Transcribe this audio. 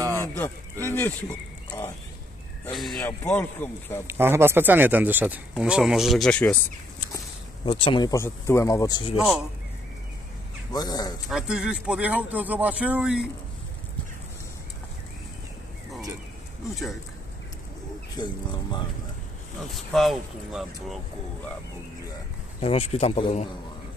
Nie, to ty nie słuchasz. Ja miał polską czapkę. A on chyba specjalnie tędy szedł. Bo myślał może, że Grzesiu jest. Bo czemu nie poszedł tyłem albo coś, wiesz? No. Bo jest. A ty żeś podjechał, to zobaczył i... No, uciekł. Uciekł normalne. No spał tu na bloku albo gdzie. Jak on śpi tam podobno.